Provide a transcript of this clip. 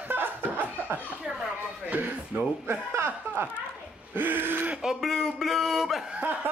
Camera on my face. Nope. A blue bloob.